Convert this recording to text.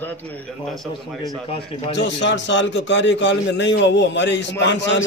जनता सब हमारे साथ में। जो 60 साल के कार्यकाल में नहीं हुआ वो हमारे इस 5 साल।